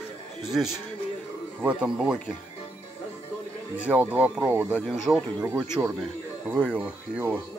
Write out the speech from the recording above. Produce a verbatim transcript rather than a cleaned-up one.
Здесь в этом блоке взял два провода, один желтый, другой черный. Вывел его.